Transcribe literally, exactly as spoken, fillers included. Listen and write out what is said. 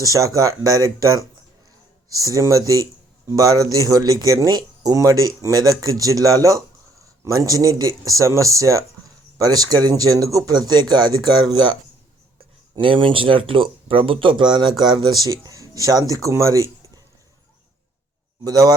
శాఖ డైరెక్టర్ శ్రీమతి భారతి హోల్లికేర్ని ఉమ్మడి మెదక్ జిల్లాలో మంచినీటి సమస్య పరిష్కరించేందుకు ప్రత్యేక అధికారిగా నియమించినట్లు ప్రభుత్వ ప్రధాన కార్యదర్శి శాంతికుమారి బుధవారం.